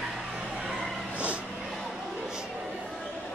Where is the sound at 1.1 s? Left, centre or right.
Right.